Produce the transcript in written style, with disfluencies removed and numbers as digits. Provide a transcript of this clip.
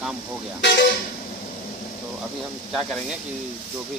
काम हो गया। तो अभी हम क्या करेंगे कि जो भी।